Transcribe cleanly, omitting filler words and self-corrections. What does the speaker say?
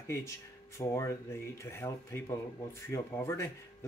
Package to help people with fuel poverty.